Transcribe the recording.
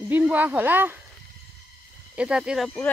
बिम्बुवा खोला यतातिर पुरा।